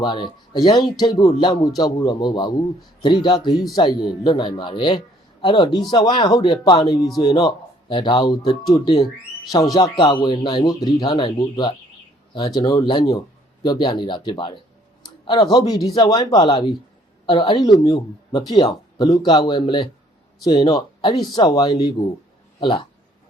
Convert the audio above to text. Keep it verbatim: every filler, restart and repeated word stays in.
ပါတယ်အရမ်းထိတ်ဖို့လန့်ဖို့ကြောက်ဖို့တော့မဟုတ်ပါဘူး။သတိထားဂရုစိုက်ရင်လွတ်နိုင်ပါတယ်အဲ့တော့ဒီစက်ဝိုင်းကဟုတ်တယ်ပါနေပြီဆိုရင်တော့အဲဒါကိုကြိုတင်ရှောင်ရှားကာကွယ်နိုင်ဖို့သတိထားနိုင်ဖို့အတွက်အဲကျွန်တော်တို့လမ်းညွှန်ပြောပြနေတာဖြစ်ပါတယ်အဲ့တော့ဟုတ်ပြီဒီစက်ဝိုင်းပါလာပြီ။အဲ့တော့အဲ့ဒီလိုမျိုးမဖြစ်အောင်ဘယ်လိုကာကွယ်မလဲဆိုရင်တော့အဲ့ဒီစက်ဝိုင်းလေးကိုဟလာ။